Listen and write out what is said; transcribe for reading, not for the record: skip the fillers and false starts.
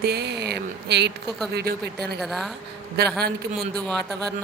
అయితే 8కి ఒక వీడియో పెట్టాను కదా, గ్రహణానికి ముందు వాతావరణం.